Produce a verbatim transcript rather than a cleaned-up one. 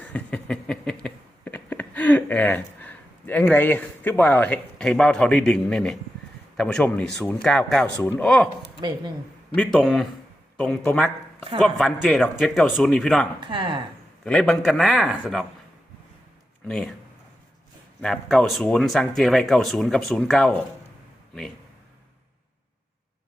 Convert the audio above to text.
เออยังไงคือบ่าวให้ให้เบ้าเท่าได้ดึงเนี่ยนี่ท่านผู้ชมนี่ศูนย์เก้าเก้าศูนย์โอ้ เบรกหนึ่ง มีตรงตรงตัวมักความฝันเจดอกเจ็ดเก้าศูนย์นี่พี่น้อง ค่ะ ก็เลยบังกันหน้าสนอกนี่นะครับเก้าศูนย์สั่งเจไว้เก้าศูนย์กับศูนย์เก้านี่